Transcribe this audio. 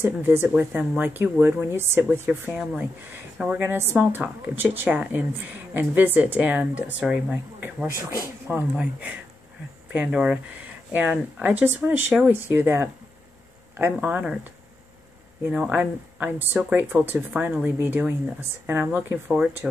Sit and visit with them like you would when you sit with your family. And we're going to small talk and chit chat and visit. And sorry, my commercial came on my Pandora. And I just want to share with you that I'm honored. You know, I'm so grateful to finally be doing this, and I'm looking forward to